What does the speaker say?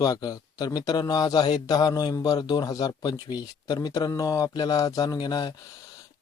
स्वागत. तर मित्रांनो, आज आहे 10 नोव्हेंबर 2025. तर मित्रांनो, आपल्याला जाणून घेणार.